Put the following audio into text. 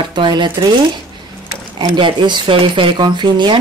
Toiletry, and that is very, very convenient.